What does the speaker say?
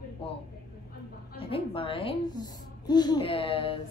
Well, I think mine is.